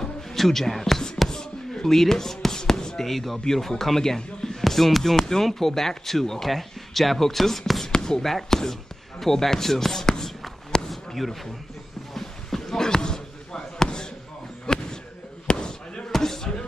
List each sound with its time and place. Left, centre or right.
0.0 s basketball bounce: centre
3.1 s speech: centre
7.8 s a sound: centre
9.2 s speech: centre
10.9 s a sound: centre
12.1 s basketball bounce: centre
14.7 s a sound: left
15.4 s slam: left
16.1 s basketball bounce: centre